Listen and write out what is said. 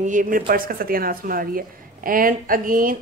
ये मेरे पर्स का सत्यानाश मारी है। And again.